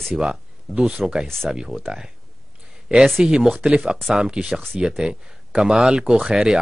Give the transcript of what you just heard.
सिवा दूसरों का हिस्सा भी होता है। ऐसी ही मुख्तलिफ अक़साम की शख्सियतें कमाल को खैर।